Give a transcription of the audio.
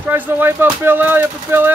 Tries to wipe out Bill Elliott, but Bill